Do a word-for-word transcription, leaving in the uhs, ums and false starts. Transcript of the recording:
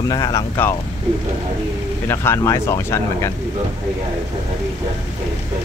นะฮะหลังเก่า เป็นอาคารไม้สองชั้นเหมือนกัน ที่รถไฟใหญ่สถานีจันทร์เกษ